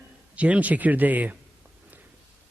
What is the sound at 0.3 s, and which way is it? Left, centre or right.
Speech, centre.